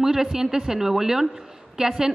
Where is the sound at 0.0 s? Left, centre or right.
Centre.